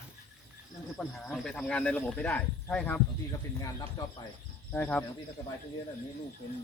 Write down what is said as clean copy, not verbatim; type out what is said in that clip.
นั่นคือปัญหา มันไปทำงานในระบบไม่ได้ ใช่ครับ บางที่ก็เป็นงานรับจ็อบไป ใช่ครับ แต่บางที่ก็สบายขึ้นเยอะแล้วนี่ลูกเป็น